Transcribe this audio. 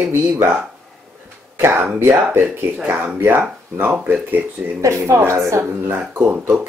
Viva, cambia perché cambia, no? Perché nel racconto.